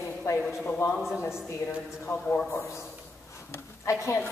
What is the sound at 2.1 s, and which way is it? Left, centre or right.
Speech, left.